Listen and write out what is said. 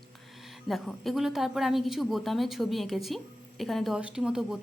দেখো এগুলো। তারপর আমি কিছু বোতামের ছবি এঁকেছি, এখানে 10টি মতো।